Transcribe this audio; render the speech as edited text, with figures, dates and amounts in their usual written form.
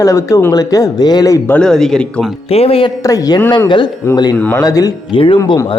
அளவுக்கு உங்களுக்கு வேலை பளு அதிகரிக்கும். தேவையற்ற எண்ணங்கள் உங்களின் மனதில் எழும்பும்.